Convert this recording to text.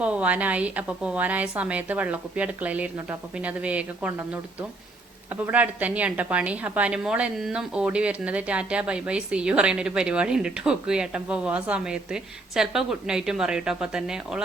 പോവാനായി. അപ്പോൾ പോവാനായ സമയത്ത് വെള്ളക്കുപ്പി അടുക്കളയിലിരുന്നു കേട്ടോ. അപ്പോൾ പിന്നെ അത് വേഗം കൊണ്ടുവന്ന് കൊടുത്തു. അപ്പോൾ ഇവിടെ അടുത്ത് തന്നെയാണ് കേട്ടോ പണി. അപ്പോൾ അനുമോൾ എന്നും ഓടി വരുന്നത് tata bye bye see you പറയുന്നൊരു പരിപാടി ഉണ്ട് കേട്ടോ. ഏട്ടൻ പോവാൻ സമയത്ത് ചിലപ്പോൾ ഗുഡ് നൈറ്റും പറയും കേട്ടോ. അപ്പോൾ തന്നെ ഓൾ.